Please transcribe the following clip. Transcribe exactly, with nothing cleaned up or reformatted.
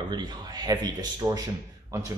A really heavy distortion onto